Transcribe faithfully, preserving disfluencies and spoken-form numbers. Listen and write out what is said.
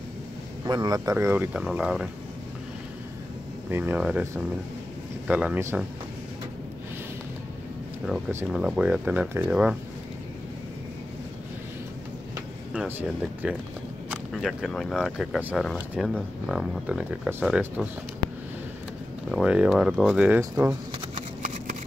Bueno, la Target ahorita no la abre. Vine a ver esta, miren. Aquí está la Nissan. Creo que sí me la voy a tener que llevar. Así es de que, ya que no hay nada que cazar en las tiendas, vamos a tener que cazar estos. Me voy a llevar dos de estos.